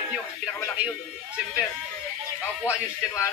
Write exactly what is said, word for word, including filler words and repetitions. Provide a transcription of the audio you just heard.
Nyo, kasi pinakamalaki yun, December. Makukuha nyo sa January.